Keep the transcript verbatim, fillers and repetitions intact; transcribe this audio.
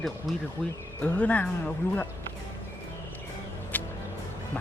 เดี๋ยวคุยเดี๋ยวคุย เออน่ารู้ละ